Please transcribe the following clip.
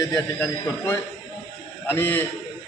या ठिकाणी करतोय आणि.